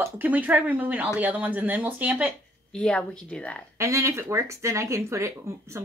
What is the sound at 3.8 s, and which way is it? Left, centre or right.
Speech, right.